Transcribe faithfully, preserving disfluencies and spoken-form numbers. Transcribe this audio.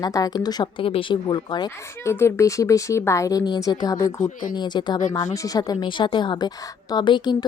না, তারা কিন্তু সবথেকে বেশি ভুল করে। এদের বেশি বেশি বাইরে নিয়ে যেতে হবে, ঘুরতে নিয়ে যেতে হবে, মানুষের সাথে মেশাতে হবে, তবেই কিন্তু।